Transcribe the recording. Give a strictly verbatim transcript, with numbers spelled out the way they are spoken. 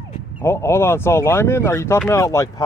Hold, hold on. So alignment, are you talking about like